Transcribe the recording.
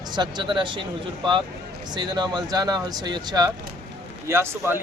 সাজ্জাদা নাসিন হুজুর পাক সৈয়দনা মালজানা হযরত সৈয়দ শাহ ইয়াসুব আলী।